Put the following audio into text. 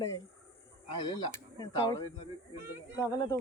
ആ, ഇല്ല, തവള വരുന്നൊരു. തവള.